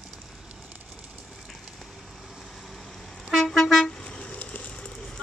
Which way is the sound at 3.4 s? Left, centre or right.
Centre.